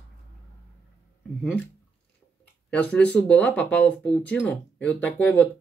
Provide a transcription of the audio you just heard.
Угу. Я в лесу была, попала в паутину. И вот такой вот.